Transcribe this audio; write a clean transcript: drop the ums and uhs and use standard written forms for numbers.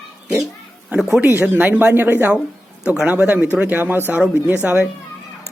કે અને ખોટી છે તો નાઈન બહાર નીકળી જાઓ. તો ઘણા બધા મિત્રોને કહેવામાં આવે, સારો બિઝનેસ આવે.